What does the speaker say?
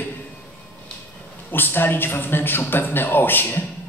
Ustalić we wnętrzu pewne osie.